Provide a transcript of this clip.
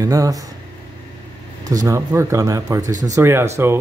Enough, does not work on that partition. So yeah, so